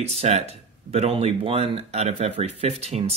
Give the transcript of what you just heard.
Set, but only 1 out of every 15